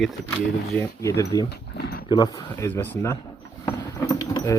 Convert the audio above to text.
Yedirdiğim yulaf ezmesinden.